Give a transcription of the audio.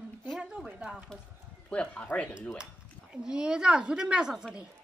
今天这味道还合适。我要泡花也更入味。你这肉的买啥子的？